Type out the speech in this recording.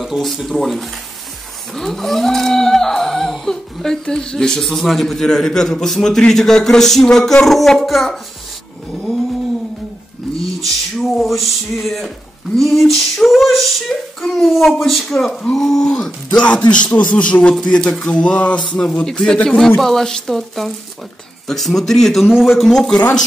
Толстый троллинг. Это же... Я сейчас сознание потеряю. Ребята, вы посмотрите, какая красивая коробка. О, ничего себе! Ничего себе! Кнопочка! О, да ты что, слушай, вот это классно, вот и, кстати, это круто. Выпало что-то. Вот. Так смотри, это новая кнопка. Раньше